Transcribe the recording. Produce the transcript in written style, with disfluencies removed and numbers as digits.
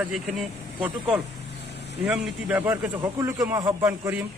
যিখিনি প্ৰট'কল নিয়ম নীতি ব্যৱহাৰ কৰিছে, সকলোকে মই আহ্বান কৰিম।